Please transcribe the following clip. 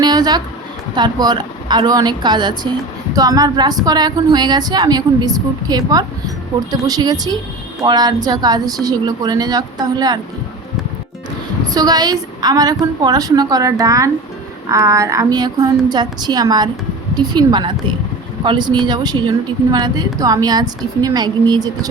নেওয়া যাক, তারপর আরও অনেক কাজ আছে। তো আমার ব্রাশ করা এখন হয়ে গেছে, আমি এখন বিস্কুট খেয়ে পর পড়তে বসে গেছি। পড়ার যা কাজ আছে সেগুলো করে নেওয়া যাক তাহলে আর কি। সো গাইজ, আমার এখন পড়াশোনা করা ডান, আর আমি এখন যাচ্ছি আমার টিফিন বানাতে, কলেজ নিয়ে যাব সেই জন্য টিফিন বানাতে। তো আমি আজ টিফিনে ম্যাগি নিয়ে যেতে।